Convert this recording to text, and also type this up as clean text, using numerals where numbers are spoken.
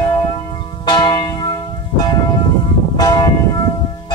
(no speech)